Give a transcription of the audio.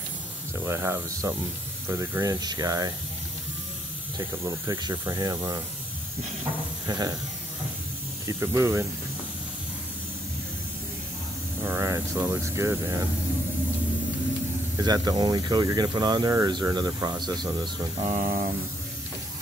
So I have something for the Grinch guy. Take a little picture for him, huh? Keep it moving. All right, so that looks good, man. Is that the only coat you're gonna put on there, or is there another process on this one?